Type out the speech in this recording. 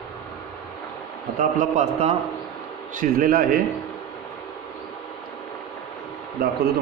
आता आपला पास्ता शिजलेला आहे, दाखवतो.